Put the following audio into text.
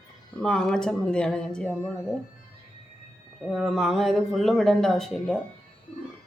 മാങ്ങ ചമ്മന്തിയാണ് ഞാൻ ചെയ്യാൻ പോണത്. മാങ്ങ ഇത് ഫുള്ളും ഇടേണ്ട ആവശ്യമില്ല.